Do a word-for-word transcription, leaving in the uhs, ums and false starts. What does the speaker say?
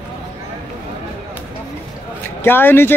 क्या है नीचे?